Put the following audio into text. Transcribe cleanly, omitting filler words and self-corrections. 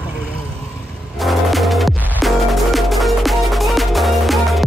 (no speech)